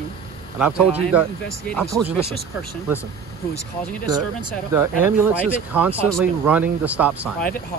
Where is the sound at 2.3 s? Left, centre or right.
Right.